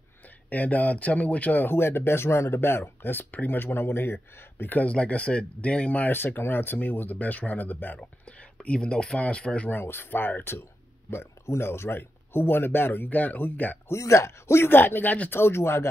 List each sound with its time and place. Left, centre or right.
0.5 s speech: left
1.7 s speech: left
2.8 s speech: left
4.8 s speech: left
6.1 s speech: left
8.0 s a sound: left
8.6 s speech: left
9.7 s speech: left
13.8 s speech: left
15.3 s speech: left